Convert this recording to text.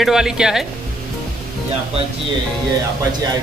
Red वाली क्या है? ये अपाची है, ये अपाची।